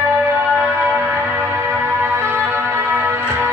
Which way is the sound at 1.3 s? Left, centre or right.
Right.